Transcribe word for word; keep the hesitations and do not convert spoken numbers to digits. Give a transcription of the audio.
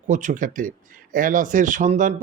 কচু খেতে। এলাচের সন্ধান।